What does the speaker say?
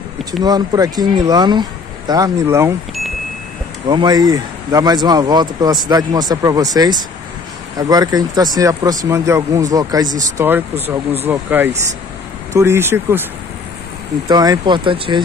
Continuando por aqui em Milano, tá? Milão. Vamos aí dar mais uma volta pela cidade e mostrar para vocês. Agora que a gente está se aproximando de alguns locais históricos, alguns locais turísticos, então é importante.